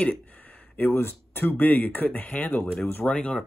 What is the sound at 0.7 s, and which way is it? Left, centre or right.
Speech, left.